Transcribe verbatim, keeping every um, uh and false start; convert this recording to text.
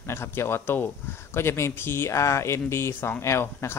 นะครับเกียร์ออโต้ก็จะเป็น P R N D สอง L นะครับ